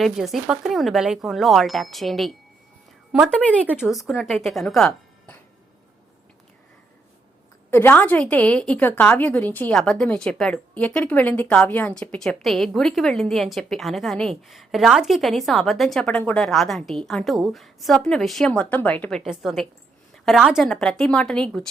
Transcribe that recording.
చేసి పక్కనే ఉన్న బెల్ ఐకాన్లో ఆల్ ట్యాప్ చేయండి. మొత్తం మీద ఇక చూసుకున్నట్లయితే కనుక రాజ్ అయితే ఇక కావ్య గురించి అబద్ధమే చెప్పాడు. ఎక్కడికి వెళ్ళింది కావ్య అని చెప్పి చెప్తే గుడికి వెళ్ళింది అని చెప్పి అనగానే రాజ్కి కనీసం అబద్ధం చెప్పడం కూడా రాదాంటి అంటూ స్వప్న విషయం మొత్తం బయట పెట్టేస్తుంది. రాజ్ అన్న ప్రతి మాటని గుచ్చి.